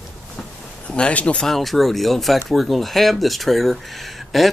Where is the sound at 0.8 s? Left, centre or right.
Centre.